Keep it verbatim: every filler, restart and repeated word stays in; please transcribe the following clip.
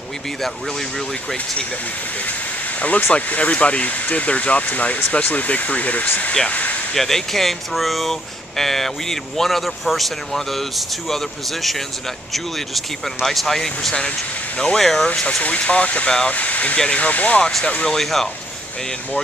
We be that really, really great team that we can be. It looks like everybody did their job tonight, especially the big three hitters. Yeah, yeah, they came through, and we needed one other person in one of those two other positions, and that Julia just keeping a nice high hitting percentage, no errors, that's what we talked about, and getting her blocks, that really helped. And more.